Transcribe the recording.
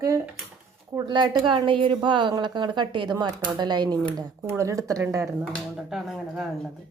കൂടുതലായിട്ട് കാണുന്ന ഈ ഒരു ഭാഗങ്ങളൊക്കെ അങ്ങോട്ട് കട്ട് ചെയ്ത് മാറ്റണം. ലൈനിങ്ങിന്റെ കൂടുതൽ എടുത്തിട്ടുണ്ടായിരുന്നു, അതുകൊണ്ടിട്ടാണ് അങ്ങനെ കാണുന്നത്.